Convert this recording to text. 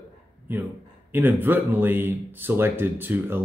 you know, inadvertently selected to